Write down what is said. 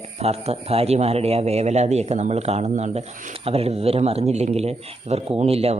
ഭാര്യമാരുടെ ആ വേവലാതിയൊക്കെ നമ്മൾ കാണുന്നുണ്ട്. അവരുടെ വിവരം അറിഞ്ഞില്ലെങ്കിൽ ഇവർക്ക് ഊണില്ല.